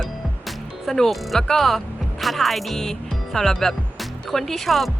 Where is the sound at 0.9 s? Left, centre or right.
Centre.